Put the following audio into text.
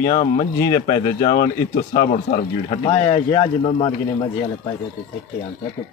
منجھی دے پیسے چاوݨ، اتھوں صابݨ سرف گھن ہٹی۔ میں آکھیا اڄ ممن کنے منجھی والے پیسے تے سٹے ہن، تے کوئی۔